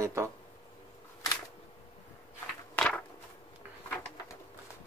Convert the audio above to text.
Ito.